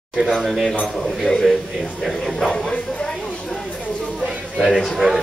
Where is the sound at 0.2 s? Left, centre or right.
Centre.